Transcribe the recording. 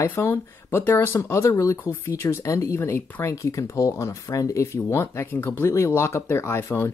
iPhone, but there are some other really cool features and even a prank you can pull on a friend if you want that can completely lock up their iPhone.